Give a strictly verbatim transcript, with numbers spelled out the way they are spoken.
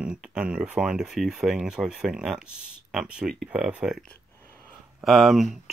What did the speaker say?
And, and refined a few things. I think that's absolutely perfect. Um,